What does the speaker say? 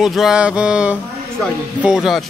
Drive, Trucking. Full drive.